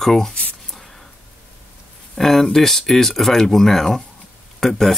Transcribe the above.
Cool. And this is available now at Beth.